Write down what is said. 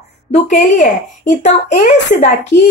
do que ele é. Então, esse daqui